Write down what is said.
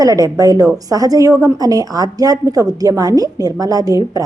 1970లో సహజయోగం అనే ఆధ్యాత్మిక ఉద్యమాన్ని నిర్మలాదేవి.